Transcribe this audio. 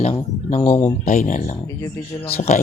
Lang, nangungumpay na lang. Video-video lang. So,